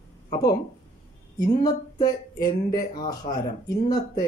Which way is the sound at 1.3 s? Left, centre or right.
Centre.